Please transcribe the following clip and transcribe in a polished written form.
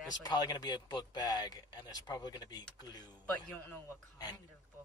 There's probably going to be a book bag, and there's probably going to be glue. But you don't know what kind of book.